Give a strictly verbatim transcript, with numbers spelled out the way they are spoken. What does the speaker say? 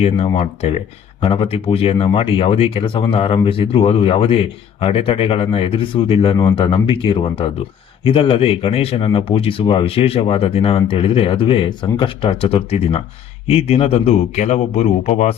ಪೂಜೆಯನ್ನು ಮಾಡ್ತೇವೆ. ಗಣಪತಿ ಪೂಜೆಯನ್ನು ಮಾಡಿ ಯಾವುದೇ ಕೆಲಸವನ್ನು ಆರಂಭಿಸಿದ್ರೂ ಅದು ಯಾವುದೇ ಅಡೆತಡೆಗಳನ್ನು ಎದುರಿಸುವುದಿಲ್ಲ ಅನ್ನುವಂಥ ನಂಬಿಕೆ ಇರುವಂತಹದ್ದು. ಇದಲ್ಲದೆ ಗಣೇಶನನ್ನು ಪೂಜಿಸುವ ವಿಶೇಷವಾದ ದಿನ ಅಂತ ಹೇಳಿದರೆ ಅದುವೇ ಸಂಕಷ್ಟ ಚತುರ್ಥಿ ದಿನ. ಈ ದಿನದಂದು ಕೆಲವೊಬ್ಬರು ಉಪವಾಸ.